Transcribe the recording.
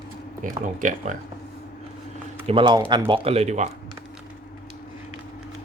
เนี่ยลองแกะมา เดี๋ยวมาลอง unbox กันเลยดีกว่า